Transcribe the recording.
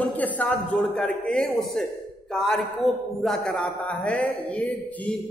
उनके साथ जुड़ करके उस कार्य को पूरा कराता है। ये जीन।